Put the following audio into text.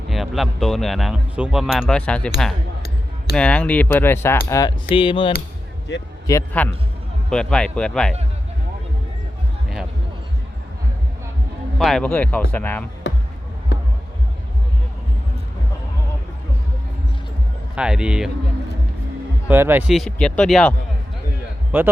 นี่ครับลำตัวเนื้อหนังสูงประมาณ135เนื้อหนังดีเปิดไว้สะ47,000เปิดไว้เปิดไว้ นี่ครับ ควายไม่เคยเข้าสนาม ขายดีอยู่ เปิดไว้47ตัวเดียว